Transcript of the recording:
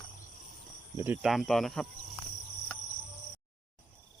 เดี๋ยวติดตามต่อนะครับ